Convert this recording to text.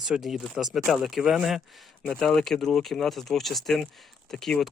Сьогодні їдуть у нас метелики Венге, метелики друга кімната з двох частин. Такі от.